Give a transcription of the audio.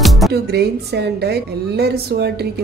To Grains and Diet. എല്ലാവരും സുഖമായിട്ടിരിക്കുന്നു.